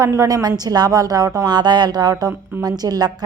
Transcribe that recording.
పనిలోనే మంచి లాభాలు రావటం, ఆదాయాలు రావటం, మంచి లక్.